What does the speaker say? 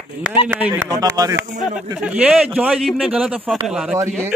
नहीं, नहीं, नहीं। ये जॉयदीप ने गलत अफवाह फैला रखी है।